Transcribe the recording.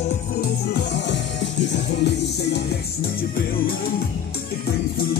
Je gaat van links en naar rechts met je billen. Ik ben verliefd.